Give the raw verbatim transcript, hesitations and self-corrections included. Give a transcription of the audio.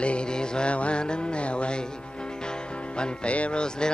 Ladies were winding their way when Pharaoh's little.